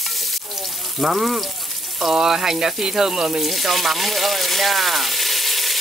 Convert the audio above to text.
Mắm. Rồi, hành đã phi thơm rồi, mình sẽ cho mắm nữa vào nha.